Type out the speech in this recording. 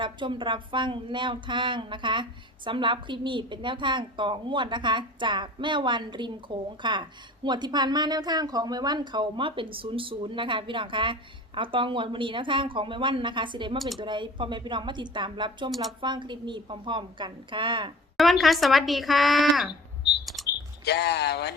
รับชมรับฟังแนวทางนะคะสำหรับคลิปนี้เป็นแนวทางต่องวดนะคะ จากแม่วันริมโขงค่ะงวดที่ผ่านมาแนวทางของแม่วันเขามาเป็น00นะคะพี่น้องคะเอาต่องวดวันนี้แนวทางของแม่วันนะคะสิได้มาเป็นตัวใดพ่อแม่พี่น้องมาติดตามรับชมรับฟังคลิปนี้พร้อม ๆ กันค่ะแม่วันคะสวัสดีค่ะ จ้าวัน